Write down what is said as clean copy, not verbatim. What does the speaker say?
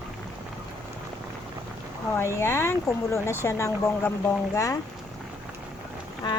O, ayan, kumulo na siya ng bonggang-bongga.